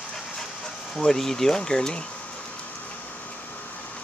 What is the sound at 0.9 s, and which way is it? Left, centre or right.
Speech, centre.